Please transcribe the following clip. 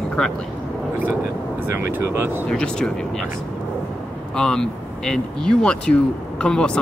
Correctly. Is there only two of us? There are just two of you, yes. Okay. And you want to come up with